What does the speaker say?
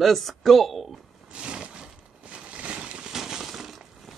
Let's go.